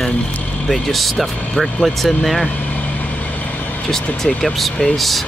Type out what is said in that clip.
And they just stuff bricklets in there just to take up space.